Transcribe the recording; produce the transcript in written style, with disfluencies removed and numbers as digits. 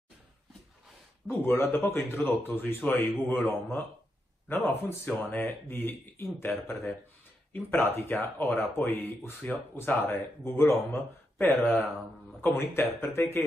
Google ha da poco introdotto sui suoi Google Home la nuova funzione di interprete. In pratica ora puoi usare Google Home come un interprete che